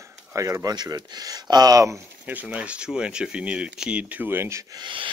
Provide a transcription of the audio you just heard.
I got a bunch of it. Here's some nice 2-inch if you needed keyed 2-inch.